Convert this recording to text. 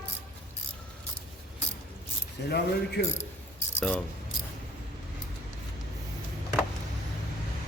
Selamünaleyküm. Tamam.